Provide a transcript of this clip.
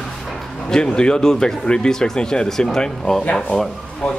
Jim, do you all do rabies vaccination at the same time or what?